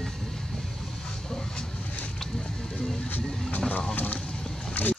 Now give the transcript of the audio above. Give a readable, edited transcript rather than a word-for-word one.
កាមេរ៉ាអស់ហើយ។